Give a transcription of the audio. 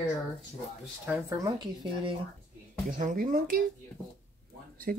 It's time for monkey feeding. You hungry, monkey? Say